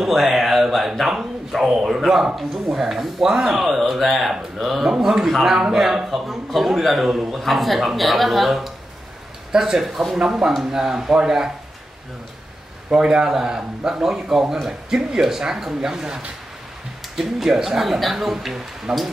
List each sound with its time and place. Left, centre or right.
0.1 s a sound: centre
1.9 s a man's voice: centre
9.5 s a man's voice: centre
12.9 s a man's voice: right
13.2 s a man's voice: centre